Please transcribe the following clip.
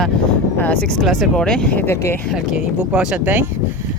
6 ক্লাসের পরে এদেরকে আর কি বুক ভাউচার দেয়।